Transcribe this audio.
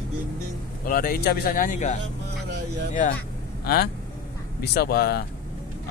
Kalau ada Ica bisa nyanyi kah? Ya. Hah? Bisa, bah.